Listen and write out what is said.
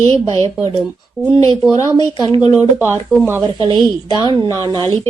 பயப்படும். உன்னை பொறாமை கண்களோடு பார்க்கும் அவர்களை தான் நான் அழிப்பேன்.